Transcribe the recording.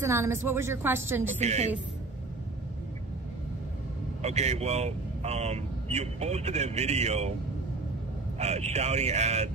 Anonymous, what was your question, just in case? Okay, well, you posted a video shouting at